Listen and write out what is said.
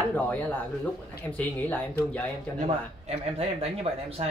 Đánh rồi là lúc em suy nghĩ là em thương vợ em cho nên Nhưng mà em thấy em đánh như vậy là em sai.